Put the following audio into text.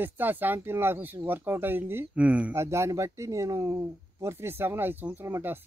ఇస్తే ఆ శాంపిల్ నాకు వర్కౌట్ అయింది. దాన్ని బట్టి నేను 437 5 సంవత్సరాలు మట్టి.